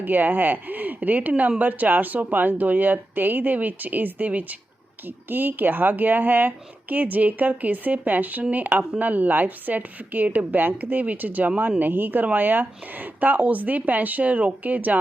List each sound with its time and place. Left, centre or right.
0.0 s speech: right